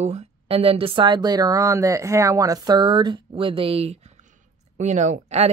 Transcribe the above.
and then decide later on that, hey, I want a third with a, you know,